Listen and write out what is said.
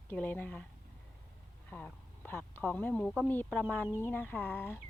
อยู่เลยนะคะ ค่ะ ผักของแม่หมูก็มีประมาณนี้นะคะ